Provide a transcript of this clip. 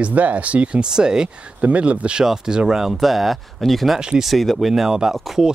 Is there, so you can see the middle of the shaft is around there, and you can actually see that we're now about a quarter.